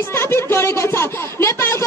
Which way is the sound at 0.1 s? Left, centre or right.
Left.